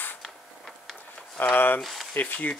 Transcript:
If you